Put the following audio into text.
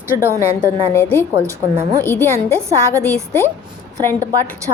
Down ఎంత ఉందనేది కొలుచుకుందాము. ఇది అంతే, సాగదీస్తే ఫ్రంట్ పార్ట్.